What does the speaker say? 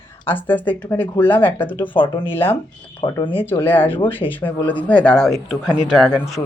আস্তে আস্তে একটুখানি ঘুরলাম, একটা দুটো ফটো নিলাম, ফটো নিয়ে চলে আসবো। সেই সময় বললো দিদিভাই দাঁড়াও একটুখানি ড্রাগন ফ্রুট।